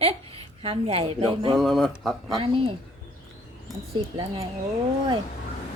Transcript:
คำใหญ่ พี่น้อง ไปไหม มามามาผักผัก มานี่ มัน10แล้วไง โอ้ย